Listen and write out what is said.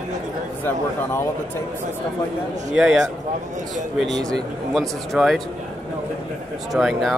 Does that work on all of the tapes and stuff like that? Yeah. It's really easy. And once it's dried, it's drying now.